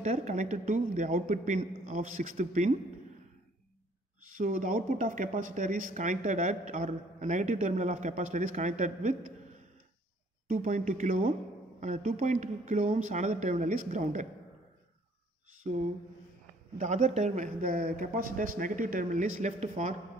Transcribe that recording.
Connected to the output pin of sixth pin. So the output of capacitor is connected at, or a negative terminal of capacitor is connected with 2.2 kilo ohm, and 2.2 kilo ohms another terminal is grounded. So the other terminal, the capacitor's negative terminal is left for